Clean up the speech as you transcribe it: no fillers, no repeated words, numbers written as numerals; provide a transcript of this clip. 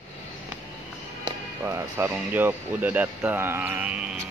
Wah, sarung jok udah datang.